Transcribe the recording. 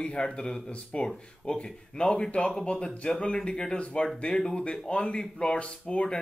We had the support. Okay, now we talk about the general indicators. What they do, they only plot support.